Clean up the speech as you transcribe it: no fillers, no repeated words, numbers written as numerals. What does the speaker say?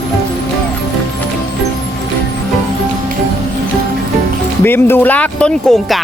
บิมดูรากต้นโกงกา